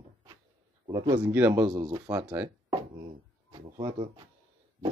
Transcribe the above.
Kuna hatua zingine ambazo zinazofuata. Zinazofuata.